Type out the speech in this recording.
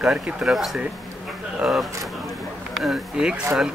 सरकार की तरफ से एक साल।